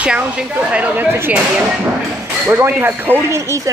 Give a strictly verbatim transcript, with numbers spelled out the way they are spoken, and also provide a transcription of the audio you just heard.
Challenging for the title against the champion. We're going to have Cody and Ethan.